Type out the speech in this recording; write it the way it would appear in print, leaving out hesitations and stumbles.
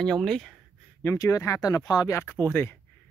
ខ្ញុំនេះខ្ញុំជឿថាទិន្នផលវាអត់ខ្ពស់ទេ។